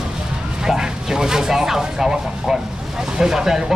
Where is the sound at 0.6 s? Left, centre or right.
Centre.